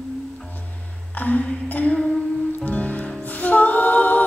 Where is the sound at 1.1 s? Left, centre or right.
Left.